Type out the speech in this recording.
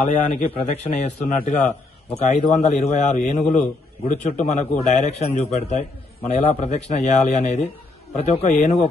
ఆలయానికి ప్రదక్షిణ చేస్తున్నట్టుగా ఒక 526 ఏనుగులు గుడి చుట్టూ మనకు డైరెక్షన్ చూపెడతాయి. మనం ఎలా ప్రదక్షిణ చేయాలి అనేది ప్రతి ఒక్క ఏనుగు.